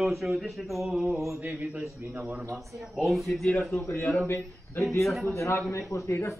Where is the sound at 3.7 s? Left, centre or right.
Left.